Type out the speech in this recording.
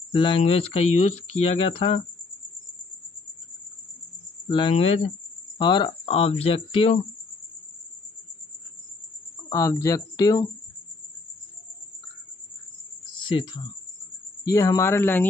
Language का use किया गया था, लैंग्वेज और ऑब्जेक्टिव सी था। ये हमारे लैंग्वेज।